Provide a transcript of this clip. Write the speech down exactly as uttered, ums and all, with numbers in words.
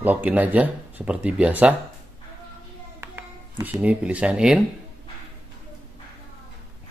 Login aja seperti biasa. Di sini pilih sign in.